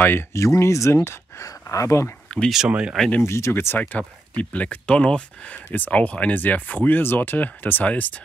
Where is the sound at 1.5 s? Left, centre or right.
Left.